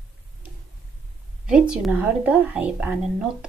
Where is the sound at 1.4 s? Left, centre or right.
Centre.